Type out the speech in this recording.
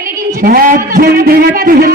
సాధ్యం.